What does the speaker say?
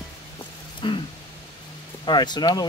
All right, so now that